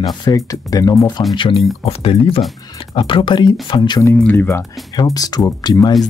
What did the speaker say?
Affect the normal functioning of the liver. A properly functioning liver helps to optimize